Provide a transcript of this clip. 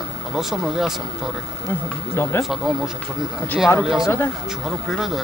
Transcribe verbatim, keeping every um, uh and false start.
Ali osobno ja sam to rekao. Mhm, dobro. Sad on može tvrditi da nije, ali ja sam Čuvaru prirode? Čuvaru prirode.